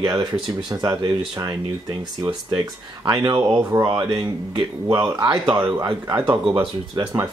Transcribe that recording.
Together for Super Sentai. They were just trying new things, see what sticks. I know overall it didn't get well. I thought Go Busters, that's my